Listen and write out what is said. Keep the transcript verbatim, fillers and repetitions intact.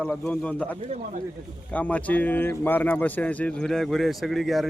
दोन दोन दात, कामाची, मारण्या बसायची, झुऱ्या घुऱ्या सगळी गॅरंटी.